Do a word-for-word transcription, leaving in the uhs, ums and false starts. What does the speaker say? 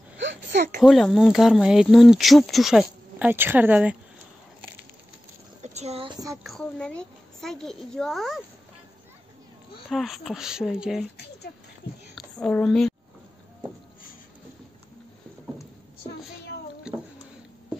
Ҳолам нон гармае, нон ҷуб ҷӯшай. Ай, чӣ хардаде? Саг хоб наме, саги ён. Пах қашшоҷай. Оромӣ.